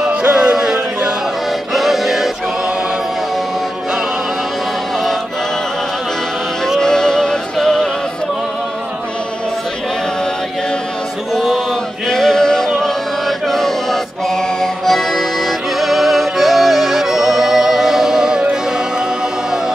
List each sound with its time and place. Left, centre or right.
0.1 s music: right; by 2.3 s centre
6.8 s music: centre
12.1 s music: centre
13.5 s chant: centre
14.3 s music: centre